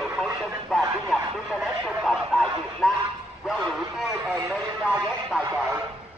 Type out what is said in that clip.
Máy tính và truy nhập Internet công cộng tại Việt Nam do quỹ Bill and Melinda Gates tài trợ.